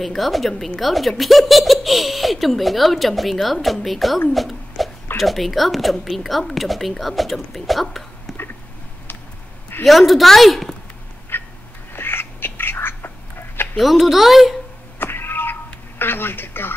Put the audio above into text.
Up, jumping up, jumping, jumping up, jumping up, jumping up, jumping up, jumping up, jumping up, jumping up. You want to die? You want to die? I want to die.